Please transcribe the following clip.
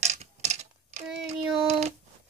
Millennial.